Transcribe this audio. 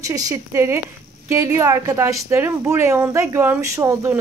Çeşitleri geliyor arkadaşlarım. Bu reyonda görmüş olduğunuz.